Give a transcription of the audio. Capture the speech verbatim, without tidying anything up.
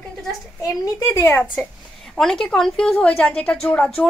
কিন্তু জাস্ট এমনিতেই দেয়া আছে। অনেকে কনফিউজ হয়ে যান যে এটা জোড়া জোড়া।